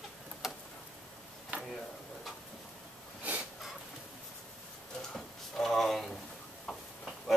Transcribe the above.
Yeah, but.